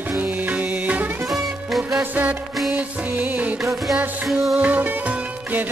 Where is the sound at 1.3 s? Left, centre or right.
Centre.